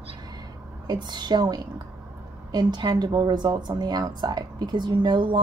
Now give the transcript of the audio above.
It's showing in tangible results on the outside because you no